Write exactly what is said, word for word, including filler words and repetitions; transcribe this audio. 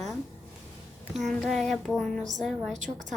Yani böyle boynuzları var. Çok tatlı.